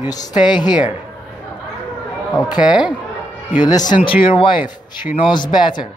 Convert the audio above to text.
You stay here. Okay? You listen to your wife. She knows better.